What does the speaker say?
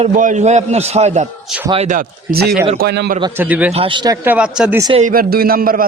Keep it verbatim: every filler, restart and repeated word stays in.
বয়স ভাই আপনার ছয় দাঁত। ছয় দাঁত। আচ্ছা, জি ভাই। এবার কয় নাম্বার বাচ্চা দিবে? ফার্স্ট একটা বাচ্চা দিছে, এইবার দুই নাম্বার।